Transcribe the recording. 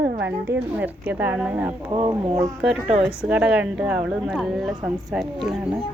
വണ്ടി നിർത്തിയതാണ്. അപ്പോൾ മോൾക്കൊരു ടോയ്സ് കട കണ്ട് അവൾ നല്ല സംസാരത്തിലാണ്.